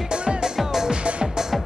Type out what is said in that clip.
Décoller, les gars.